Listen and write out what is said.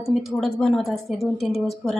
मी थोडंच बनवत असते, 2-3 दिवस पुरण.